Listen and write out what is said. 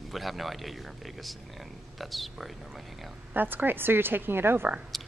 Would have no idea you were in Vegas, and that's where I normally hang out. That's great. So you're taking it over?